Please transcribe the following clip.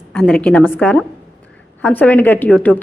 అందరికీ నమస్కారం. హంసవేణి గట్టి యూట్యూబ్.